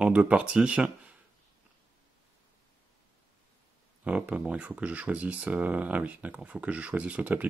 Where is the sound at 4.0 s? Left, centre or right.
Right.